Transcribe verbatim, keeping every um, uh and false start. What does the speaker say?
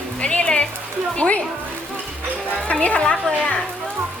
อันนี้เลย อุ้ย ทางนี้ทะลักเลยอ่ะ